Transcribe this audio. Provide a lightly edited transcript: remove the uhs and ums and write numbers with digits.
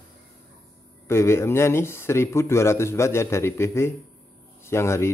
PWM nya nih 1200 watt ya dari PV siang hari.